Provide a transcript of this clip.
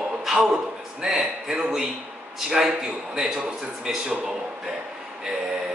タオルとですね、手ぬぐい違いっていうのをね、ちょっと説明しようと思って、